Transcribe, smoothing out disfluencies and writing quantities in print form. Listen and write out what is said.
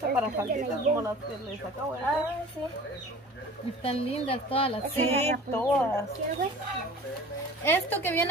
Para falditas como las que les acabo de hacer. Ah, sí. Están lindas todas las Sí, todas. Esto que viene.